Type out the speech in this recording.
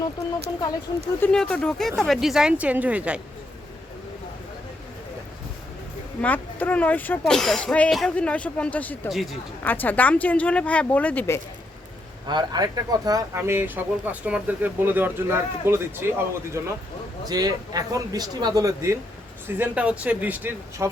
নতুন নতুন কালেকশন প্রতিনিয়ত ঢোকে, তবে ডিজাইন চেঞ্জ হয়ে যায়। মাত্র 950। ভাই, এটাও কি 950ই তো? জি। আচ্ছা, দাম চেঞ্জ হলে ভাইয়া বলে দিবে। আর আরেকটা কথা আমি সকল কাস্টমারদেরকে বলে দেওয়ার জন্য আর কি বলে দিচ্ছি অবগতির জন্য, যে এখন বৃষ্টি বাদলের দিন, সিজনটা হচ্ছে বৃষ্টির সব।